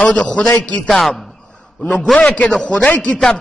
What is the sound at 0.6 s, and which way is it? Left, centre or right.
Speech, left.